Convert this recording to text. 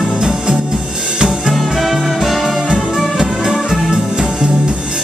(no speech)